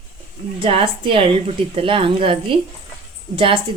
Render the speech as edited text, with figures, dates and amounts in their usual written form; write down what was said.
ಜಾಸ್ತಿ ಅಳ್ಬಿಟ್ಟಿತ್ತಲ್ಲ, ಹಂಗಾಗಿ ಜಾಸ್ತಿ.